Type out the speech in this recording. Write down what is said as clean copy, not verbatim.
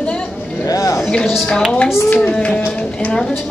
That? Yeah. You're gonna just follow us to Ann Arbor?